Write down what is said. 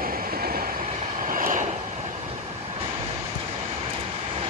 (no speech)